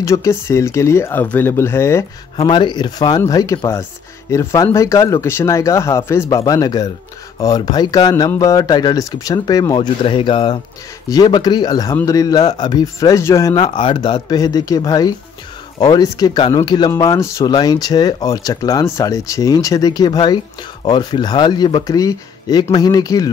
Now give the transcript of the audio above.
जो कि सेल के लिए अवेलेबल है हमारे इरफान भाई के पास। इरफान भाई का लोकेशन आएगा हाफिज़ बाबा नगर और भाई का number title description पे मौजूद रहेगा। ये बकरी अल्हम्दुलिल्लाह अभी फ्रेश जो है ना 8 दांत पे है देखिए भाई, और इसके कानों की लंबान 16 इंच है और चकलान 6.5 इंच है देखिए भाई। और फ़िलहाल ये बकरी 1 महीने की।